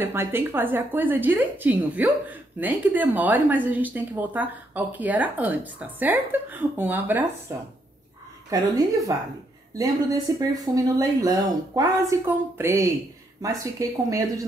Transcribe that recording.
Mas tem que fazer a coisa direitinho, viu? Nem que demore, mas a gente tem que voltar ao que era antes, tá certo? Um abração. Caroline Vale. Lembro desse perfume no leilão, quase comprei, mas fiquei com medo de